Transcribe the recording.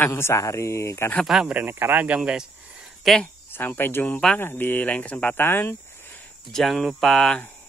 Sari. Kenapa? Beraneka ragam guys. Oke, sampai jumpa di lain kesempatan. Jangan lupa.